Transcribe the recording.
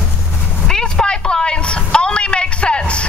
These pipelines only make sense.